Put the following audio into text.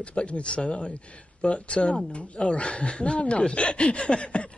Expecting me to say that, aren't you? But No, I'm not. All right. No, I'm not.